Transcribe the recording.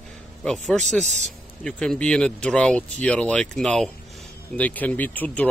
Well, first is you can be in a drought year like now. They can be too dry.